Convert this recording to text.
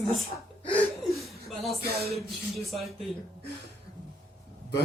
Ben asla öyle bir düşünceye sahip değilim. Ben